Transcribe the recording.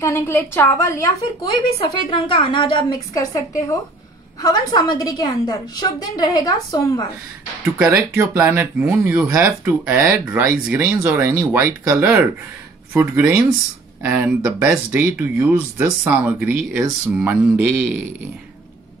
करने के लिए चावल या फिर कोई भी सफेद रंग का अनाज आप मिक्स कर सकते हो। हवन सामग्री के अंदर शुभ दिन रहेगा सोमवार। To correct your planet moon, you have to add rice grains or any white color food grains, and the best day to use this samagri is Monday.